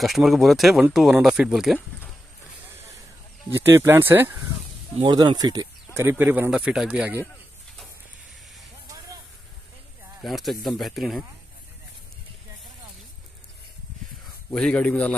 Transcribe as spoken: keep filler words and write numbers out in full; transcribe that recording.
Customer को बोले थे one to one and half feet बोल के। जितने भी प्लांट्स है more than one feet है, करीब करीब one and half feet अभी आगे। प्लांट्स तो एकदम बेहतरीन है। वही गाड़ी में डालना।